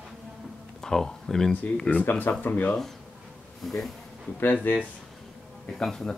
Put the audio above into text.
How? I mean, see, it comes up from here. Okay. You press this, it comes from the